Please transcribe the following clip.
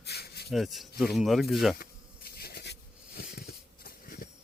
Evet, durumları güzel.